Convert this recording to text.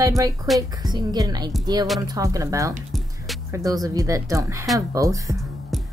Right quick so you can get an idea of what I'm talking about for those of you that don't have both.